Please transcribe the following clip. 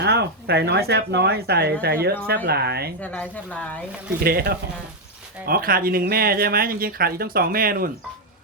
อ้าวใส่น้อยแซบน้อยใส่เยอะแซบหลาย แซ่บหลายแซ่บหลาย อีกแล้ว อ๋อขาดอีกหนึ่งแม่ใช่ไหมจริงๆขาดอีกตั้งสองแม่นู่น